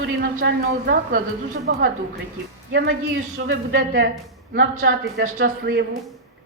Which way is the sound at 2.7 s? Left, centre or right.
Right.